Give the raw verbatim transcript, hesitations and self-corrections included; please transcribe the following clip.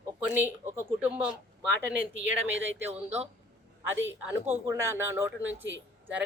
కొన్ని ఒక కుటుంబం మాట నేను తీయడం ఏదైతే ఉందో అది అనుకోకుండా నా నోటి నుంచి జరగ.